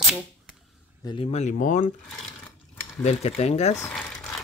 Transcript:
De lima limón, del que tengas.